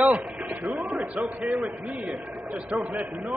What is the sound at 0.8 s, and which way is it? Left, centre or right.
Speech, right.